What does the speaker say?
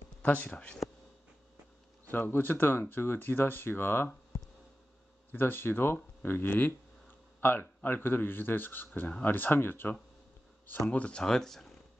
다시를 합시다. 자, 어쨌든 저거 D-도 여기 R 그대로 유지됐을 거잖아. R이 3이었죠. 3보다 작아야 되잖아.